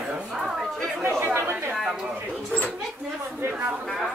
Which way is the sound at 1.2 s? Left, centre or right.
Right.